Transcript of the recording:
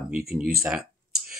You can use that.